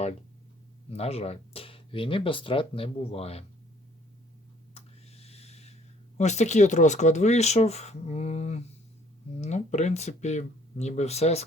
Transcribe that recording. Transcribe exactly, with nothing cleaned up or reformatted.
На жаль, війни без втрат не буває. Ось такий от розклад вийшов. Ну, в принципі, ніби все.